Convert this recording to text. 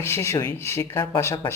শিশুই শিক্ষার পাশাপাশি।